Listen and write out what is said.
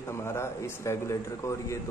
हमारा इस रेगुलेटर को, और ये।